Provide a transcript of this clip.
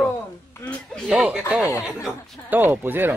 Todo, todo, todo pusieron.